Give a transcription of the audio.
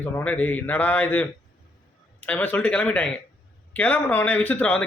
சொன்னோடனே, டேய் என்னடா இது, அது மாதிரி சொல்லிட்டு கிளம்பிட்டாங்க. கிளம்புனோடனே விசித்ரா வந்து.